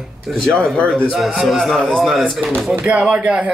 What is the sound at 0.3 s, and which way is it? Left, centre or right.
Speech, centre.